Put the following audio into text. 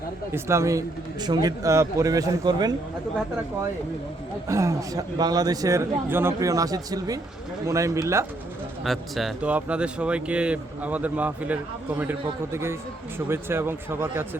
ইসলামী সঙ্গীত পরিবেশন করবেন বাংলাদেশের জনপ্রিয় নাশিদ শিল্পী মুনাইম বিল্লাহ। আচ্ছা। তো আপনাদের সবাইকে আমাদের মাহফিলের কমিটির পক্ষ থেকে শুভেচ্ছা এবং সবার কাছে।